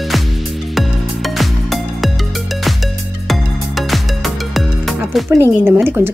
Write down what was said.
அப்பப்போ நீங்கள் இந்த மாதிரி கொஞ்சம்